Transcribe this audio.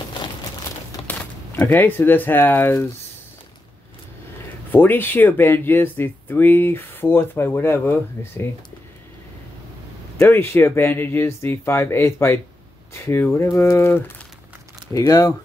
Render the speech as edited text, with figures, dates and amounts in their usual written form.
Okay, so this has 40 sheer bandages, the 3/4 by whatever. Let me see. 30 sheer bandages, the 5/8 by 2, whatever. Here you go.